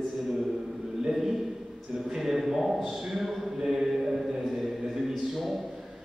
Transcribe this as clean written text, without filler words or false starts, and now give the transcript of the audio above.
C'est le levy, c'est le prélèvement sur les émissions.